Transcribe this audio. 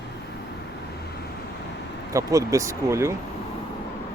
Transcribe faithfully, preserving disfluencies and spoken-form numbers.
Капот без сколів.